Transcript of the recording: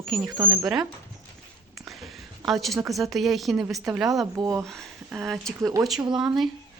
Поки ніхто не бере. Але, чесно казати, я їх і не виставляла, бо тікли очі в Лани.